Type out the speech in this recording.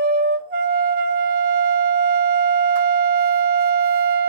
(no speech)